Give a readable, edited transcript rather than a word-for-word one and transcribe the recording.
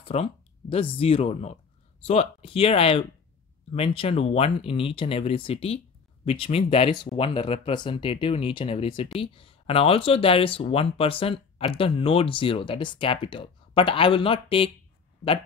From the 0 node. So here I have mentioned one in each and every city, which means there is one representative in each and every city, and also there is one person at the node 0, that is capital. But I will not take that.